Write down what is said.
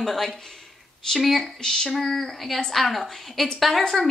But like shimmer, I guess. I don't know. It's better for me.